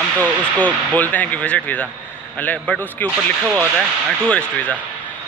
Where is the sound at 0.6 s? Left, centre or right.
Centre.